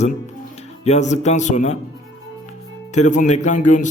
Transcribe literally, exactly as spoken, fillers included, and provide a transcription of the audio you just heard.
Yazdıktan sonra telefonun ekran görüntüsü.